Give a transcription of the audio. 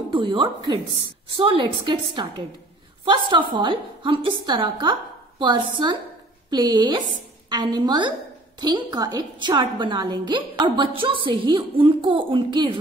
To your kids. So let's get started. First of all, हम इस तरह का person, place, animal, thing का एक चार्ट बना लेंगे और बच्चों से ही उनको उनके।